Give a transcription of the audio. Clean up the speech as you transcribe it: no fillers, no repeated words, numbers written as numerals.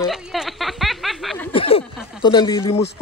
Ito nanlilimos pa.